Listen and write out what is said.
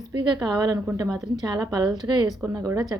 క్రిస్పీగా కావాలనుకుంటే మాత్రం చాలా పలచగా వేసుకున్నా కూడా.